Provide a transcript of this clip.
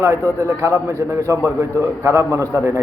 হইতো তাহলে খারাপ মানুষের নাকি সম্পর্ক হইতো, খারাপ মানুষ তারে নাই।